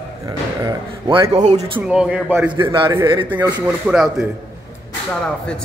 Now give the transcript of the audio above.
All right, all right. Well, I ain't gonna hold you too long. Everybody's getting out of here. Anything else you want to put out there? Shout out 15.